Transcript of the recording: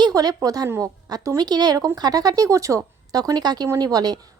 হলে প্রধান মুখ, আর তুমি কিনা এরকম খাটাখাটনি করছো। তখনই কাকিমণি বলে,